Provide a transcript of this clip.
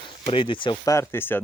Прийдеться впертися.